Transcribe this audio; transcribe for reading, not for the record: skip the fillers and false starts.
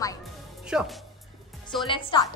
Mind. Sure. So let's start.